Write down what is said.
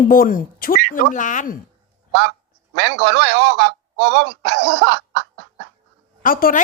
บนชุดเงินล้าน ครับแม่นก่อนด้วยอ้อครับก็ผม เอาตัวไหน